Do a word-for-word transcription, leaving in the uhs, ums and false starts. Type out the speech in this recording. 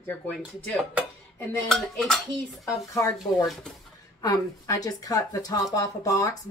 you're going to do. And then a piece of cardboard. Um, I just cut the top off a box.